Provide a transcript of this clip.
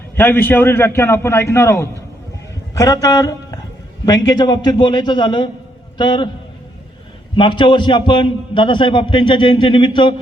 ह्या विषयावरील व्याख्यान आपण ऐकणार आहोत. खरं तर बँकेच्या बाबतीत बोलायचं झालं तर मागच्या वर्षी आपण दादासाहेब आपटेंच्या जयंतीनिमित्त.